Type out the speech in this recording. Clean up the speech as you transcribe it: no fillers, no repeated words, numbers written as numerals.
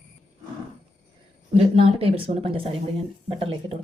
ഒരു 4 table spoon പഞ്ചസാരയും കൂടി ഞാൻ ബട്ടറിലേക്ക് ഇട്ട് കൊടുക്കാം.